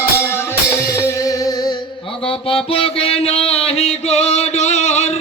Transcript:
অগ পাপকে নাহি গো ডর।